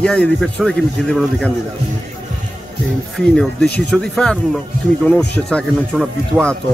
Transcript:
Migliaia di persone che mi chiedevano di candidarmi. E infine ho deciso di farlo. Chi mi conosce sa che non sono abituato.